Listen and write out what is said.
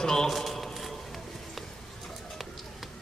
の。